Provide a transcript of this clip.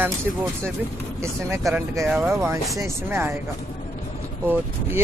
MC board से भी इसमें करंट गया हुआ है, वहाँ से इसमें आएगा। और ये।